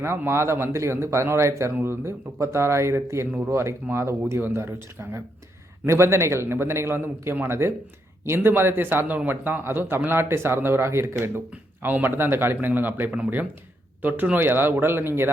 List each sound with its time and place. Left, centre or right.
0.0 s a man's voice: right